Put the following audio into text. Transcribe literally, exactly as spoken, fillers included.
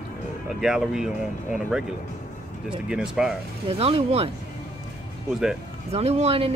A gallery on, on a regular, just to get inspired. There's only one. Who's that? There's only one in.